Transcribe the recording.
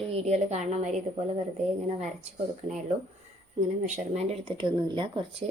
വീഡിയോയിൽ കാണുന്ന മാതിരി ഇതുപോലെ വെറുതെ ഇങ്ങനെ വരച്ച് കൊടുക്കണേ ഉള്ളൂ. ഇങ്ങനെ മെഷർമെൻറ്റ് എടുത്തിട്ടൊന്നുമില്ല. കുറച്ച്.